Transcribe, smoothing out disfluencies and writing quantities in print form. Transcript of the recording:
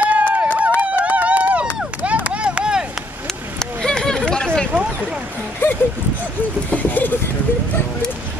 Ouais.